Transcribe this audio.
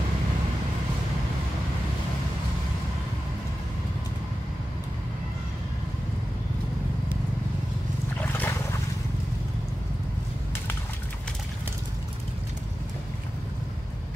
(no speech)